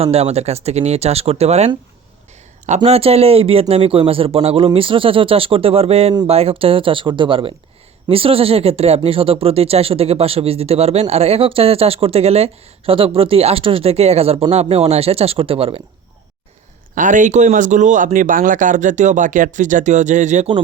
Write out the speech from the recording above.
আমাদের কাছ থেকে নিয়ে চাষ করতে পারেন। আপনারা চাইলে এই ভিয়েতনামি কই মাছের পোনাগুলো মিশ্র চাষেও চাষ করতে পারবেন বা একক চাষেও চাষ করতে পারবেন। মিশ্র চাষের ক্ষেত্রে আপনি শতক প্রতি 400 থেকে 500 পিস দিতে পারবেন, আর একক চাষে চাষ করতে গেলে শতক প্রতি 800 থেকে 1000 পোনা আপনি অনায়াসে চাষ করতে পারবেন। আর এই কই মাছগুলো আপনি বাংলা কার্প জাতীয় বা ক্যাটফিশ জাতীয় যে কোনো।